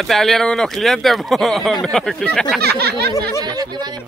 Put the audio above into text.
Te salieron unos clientes, po.